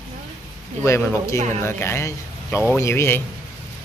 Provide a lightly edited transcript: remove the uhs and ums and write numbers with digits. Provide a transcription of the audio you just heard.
Dưới quê mình bột chiên mình là cải. Trời ơi, nhiều như vậy.